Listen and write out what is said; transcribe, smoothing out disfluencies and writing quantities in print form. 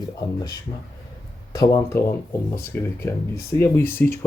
Bir anlaşma. Tavan tavan olması gereken bir hisse. Ya bu hisse hiç